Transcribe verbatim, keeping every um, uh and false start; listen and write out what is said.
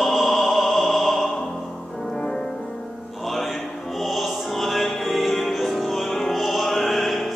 Mariposa de lindos colores.